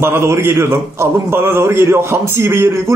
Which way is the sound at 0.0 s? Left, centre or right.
Right.